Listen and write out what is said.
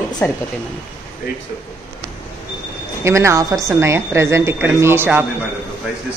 సరిపోతాయి మనకి. 8 సరిపోతుంది. ఏమైనా ఆఫర్స్ ఉన్నాయా ప్రజెంట్ ఇక్కడ మీ shop? Madam, price.